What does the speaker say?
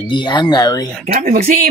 Gihanga, oy. Grabe magsi.